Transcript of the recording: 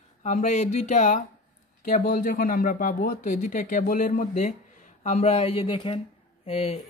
আমরা এই দুইটা কেবল যখন আমরা পাবো, তো এই দুইটা কেবলের মধ্যে আমরা এই যে দেখেন।